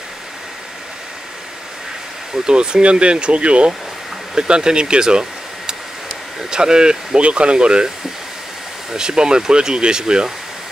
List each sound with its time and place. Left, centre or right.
2.3 s speech: right
6.5 s speech: centre
8.9 s speech: centre